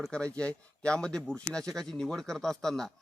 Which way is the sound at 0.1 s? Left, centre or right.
Centre.